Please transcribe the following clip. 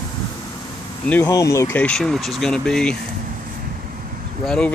New home location, which is going to be right over.